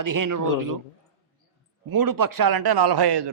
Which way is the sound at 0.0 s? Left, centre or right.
Right.